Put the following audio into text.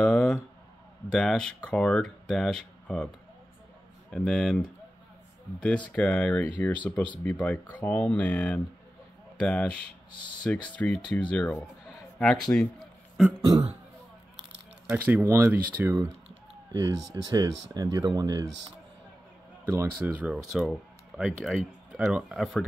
The dash card dash hub. And then this guy right here is supposed to be by Callman dash 6320. Actually, one of these two is his, and the other one is belongs to Israel. So I forgot.